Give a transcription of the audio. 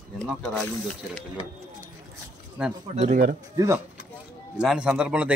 నిన్న ఒక రాజమండ్రి వచ్చారు పిల్లోడు. గురుగారు. దిగుదాం. ఇలాంటి సందర్భంలో.